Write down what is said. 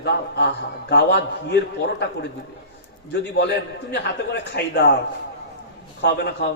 দাও, আহা, গাওয়া ঘিয়ের পরোটা করে দিবে। যদি বলেন তুমি হাতে করে খাই দাও, খাবে না? খাবে।